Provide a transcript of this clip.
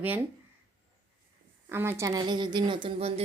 আমার চ্যানেলে যদি নতুন বন্ধু।